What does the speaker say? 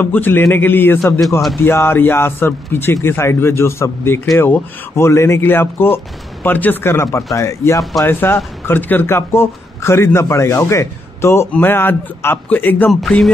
सब कुछ लेने के लिए ये सब देखो हथियार या सब पीछे के साइड में जो सब देख रहे हो वो लेने के लिए आपको परचेस करना पड़ता है या पैसा खर्च करके आपको खरीदना पड़ेगा। ओके, तो मैं आज आपको एकदम फ्री में।